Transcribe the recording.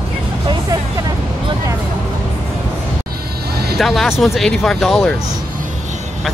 We're just gonna look at it. That last one's $85. I